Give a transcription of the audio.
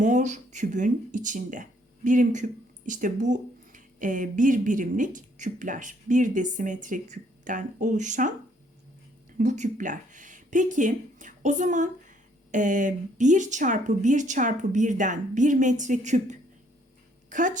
Mor kübün içinde. Birim küp işte bu bir birimlik küpler. 1 desimetre küpten oluşan bu küpler. Peki o zaman 1 çarpı 1 çarpı 1'den 1 metre küp kaç?